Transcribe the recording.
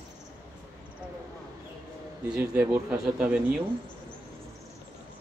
This is the Burjasot Avenue.